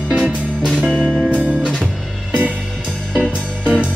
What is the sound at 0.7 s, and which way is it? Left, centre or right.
Music, right.